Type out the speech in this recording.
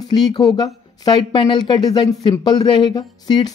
Sleek होगा। Side panel का design simple रहेगा। सीट्स।